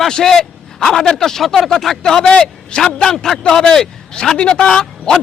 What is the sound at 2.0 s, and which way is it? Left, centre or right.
A man's voice, centre.